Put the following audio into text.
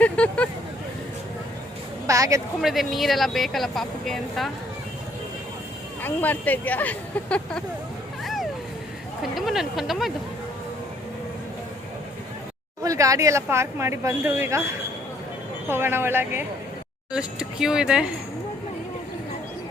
Bag ಎತ್ಕೊಂಡ್ಬಿಟ್ಟಿದೆ, ನೀರೆಲ್ಲ ಬೇಕಲ್ಲ ಪಾಪುಗೆ ಅಂತ. ಹಂಗೆ ಮಾಡ್ತಾ ಇದ್ಯಾ? ಕಂದಮ್ಮ, ನನ್ನ ಕಂದಮ್ಮ ಇದು. ಫುಲ್ ಗಾಡಿ ಎಲ್ಲ ಪಾರ್ಕ್ ಮಾಡಿ ಬಂದು ಈಗ ಹೋಗೋಣ ಒಳಗೆ. ಅಷ್ಟು ಕ್ಯೂ ಇದೆ.